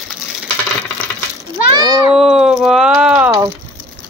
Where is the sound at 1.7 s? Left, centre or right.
Centre.